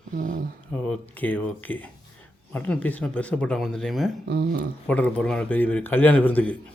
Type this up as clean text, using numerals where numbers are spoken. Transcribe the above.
Okay okay. Mutton பீஸ்லாம் பெருசாக போட்டாங்க இந்த டைமு. ஃபோட்டோவில் போடுறாங்க பெரிய பெரிய கல்யாண விருந்துக்கு.